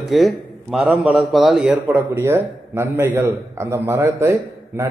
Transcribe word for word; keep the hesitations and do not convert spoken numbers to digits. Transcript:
மரம் வளர்ப்பதால் ஏற்படக்கூடிய நன்மைகள், அந்த மரத்தை.